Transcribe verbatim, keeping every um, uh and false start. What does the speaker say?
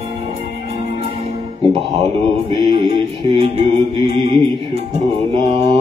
ভালোবেসে যদি সুখ না।